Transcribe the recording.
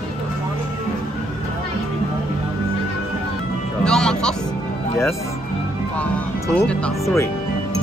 Nước mắm 소스? Yes. 와, Two, 맛있겠다. Three.